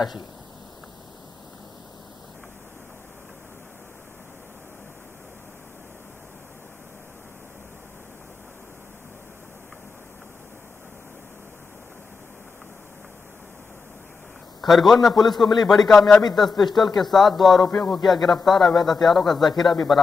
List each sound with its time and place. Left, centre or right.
14.6 s a man's voice: centre